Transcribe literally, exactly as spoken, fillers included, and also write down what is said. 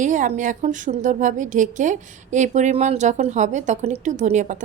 আমি এখন সুন্দরভাবে ঢেকে এই পরিমাণ যখন হবে তখন একটু ধনিয়া পাতা।